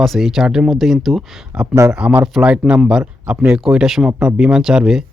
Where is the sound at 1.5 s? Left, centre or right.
Centre.